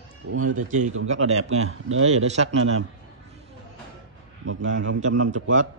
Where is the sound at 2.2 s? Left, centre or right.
Right.